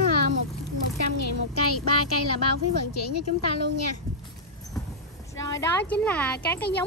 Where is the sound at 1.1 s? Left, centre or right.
Left.